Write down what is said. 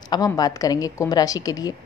अब हम बात करेंगे कुंभ राशि के लिए।